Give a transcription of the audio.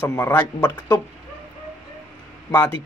សម្រេចបិទខ្ទប់បាទទី។